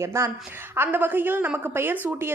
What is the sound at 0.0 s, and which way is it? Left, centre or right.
Speech, right.